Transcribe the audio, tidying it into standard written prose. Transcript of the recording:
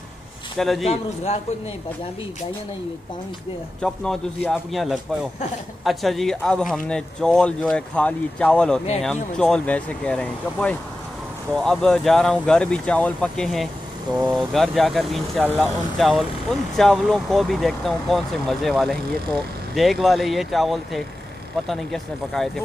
चलो जी। काम रोजगार कुछ नहीं, पंजाबी गाइयाँ नहीं तामीज दे। चुप ना तुसी अपनियां लग पायो। अच्छा जी, अब हमने चौल जो है खा लिए, चावल होते हैं, हम चौल वैसे कह रहे हैं, चुप भाई। तो अब जा रहा हूँ घर भी, चावल पके हैं तो घर जाकर भी इंशाल्लाह उन चावलों को भी देखता हूँ कौन से मज़े वाले हैं। ये तो देग वाले ये चावल थे, पता नहीं किसने पकाए थे।